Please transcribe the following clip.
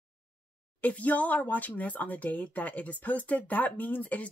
If y'all are watching this on the day that it is posted, that means it is